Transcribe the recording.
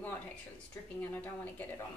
Won't actually, it's dripping and I don't want to get it on.